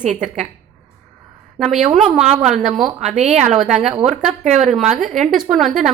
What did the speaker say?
சேர்த்துருக்கேன். நம்ம எவ்வளோ மாவு அளந்தோமோ அதே அளவு தாங்க. 1 கப் கேழ்வரகு மாவு 2 ஸ்பூன் வந்து நம்ம.